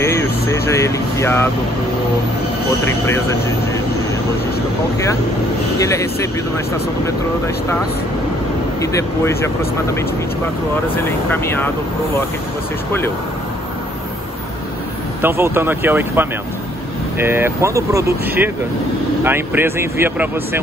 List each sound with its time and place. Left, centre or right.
0.0 s speech: centre
3.1 s speech: centre
5.8 s speech: centre
8.8 s speech: centre
11.1 s speech: centre
15.2 s speech: centre
19.2 s speech: centre